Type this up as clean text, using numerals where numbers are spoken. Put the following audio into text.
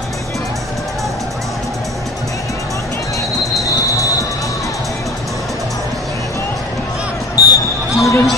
Carter.